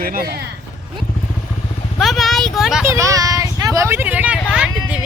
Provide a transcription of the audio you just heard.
ಬಾಯ್, ಈಗ ಹೊಂಟಿವಿ. ನಾವು ಗೋಬಿ ತಿನ್ನಕ. ಹೊಂಟಿದ್ದೀವಿ.